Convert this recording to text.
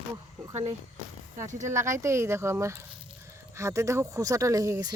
ওখানে লাঠিটা লাগাইতে এই দেখো আমার হাতে দেখো খোসাটা লেগে গেছে।